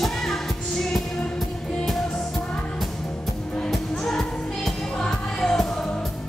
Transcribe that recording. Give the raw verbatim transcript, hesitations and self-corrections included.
When I picture you, I think of your smile. And it drives me wild.